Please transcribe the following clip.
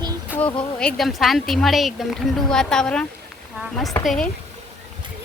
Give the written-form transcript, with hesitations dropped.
ઓહો, એકદમ શાંતિ મળે, એકદમ ઠંડુ વાતાવરણ, મસ્ત હે.